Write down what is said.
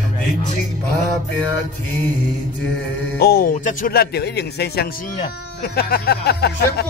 认真打拼天地。哦，这出力就一定生相生啊！宣布。